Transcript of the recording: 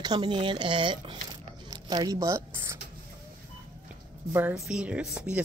Coming in at 30 bucks. Bird feeders. We just